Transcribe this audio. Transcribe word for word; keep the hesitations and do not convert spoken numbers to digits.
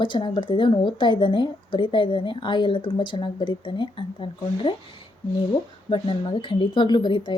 ಚೆನ್ನಾಗಿ ಬರ್ತಿದೆ. ಅವನು ಓದ್ತಾ ಇದ್ದಾನೆ, ಬರೀತಾ ಇದ್ದಾನೆ, ಆ ಎಲ್ಲ ತುಂಬ ಚೆನ್ನಾಗಿ ಬರೀತಾನೆ ಅಂತ ಅಂದ್ಕೊಂಡ್ರೆ ನೀವು, ಬಟ್ ನನ್ನ ಮಗ ಖಂಡಿತವಾಗ್ಲೂ ಬರೀತಾ.